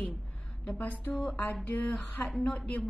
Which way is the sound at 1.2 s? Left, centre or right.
Left.